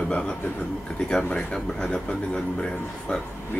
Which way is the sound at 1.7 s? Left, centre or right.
Left.